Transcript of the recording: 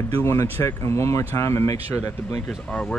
I do want to check and one more time and make sure that the blinkers are working.